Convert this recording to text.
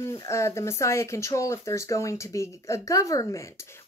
The Messiah control if there's going to be a government.